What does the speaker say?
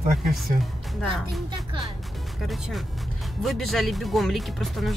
Так и все. Да. Ты не такая. Короче, выбежали бегом. Лике просто нужно.